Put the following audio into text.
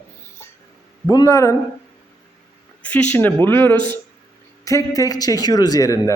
Bunların fişini buluyoruz. Tek tek çekiyoruz yerinden.